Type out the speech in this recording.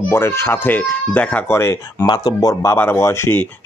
মাতব্বরের সাথে দেখা করে। মাতব্বর বাবার বয়সী।